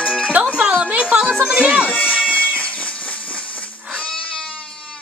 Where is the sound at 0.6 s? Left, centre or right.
Right.